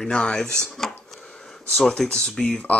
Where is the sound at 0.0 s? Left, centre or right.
Centre.